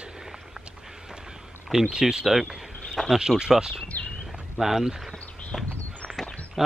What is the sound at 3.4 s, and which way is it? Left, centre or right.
Speech, centre.